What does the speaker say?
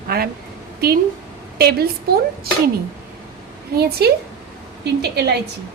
আর আমি 3 table spoon চিনি নিয়েছি, 3টে এলাইচি।